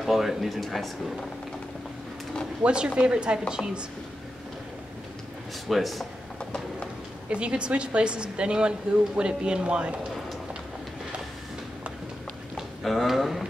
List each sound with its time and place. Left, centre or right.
0.0 s speech: centre
2.6 s a woman's voice: centre
5.7 s speech: centre
7.2 s a woman's voice: right
12.8 s speech: centre